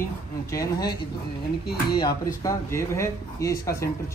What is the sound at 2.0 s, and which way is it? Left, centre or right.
Speech, centre.